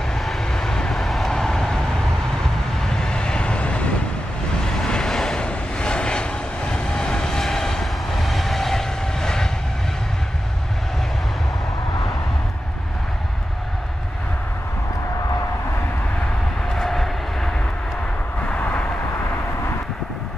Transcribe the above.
(no speech)